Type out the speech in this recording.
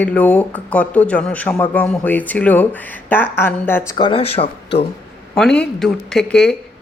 লোক, কত জনসমাগম হয়েছিল তা আন্দাজ করা শক্ত। অনেক দূর থেকে।